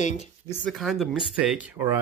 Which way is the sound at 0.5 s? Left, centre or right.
Centre.